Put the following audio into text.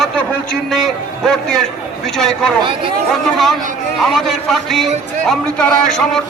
ফুল চিহ্নে ভোট দিয়ে বিজয়ী করুন। বন্ধুগণ, আমাদের প্রার্থী অমৃতা রায় সমর্থ।